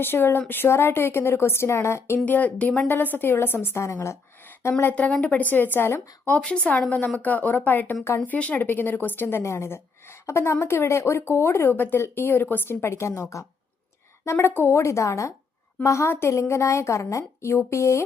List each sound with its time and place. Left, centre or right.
0.0 s a woman's voice: left
2.2 s a woman's voice: centre; by 4.7 s left
4.9 s a woman's voice: centre
6.3 s a woman's voice: centre; by 13.2 s left
14.3 s a woman's voice: left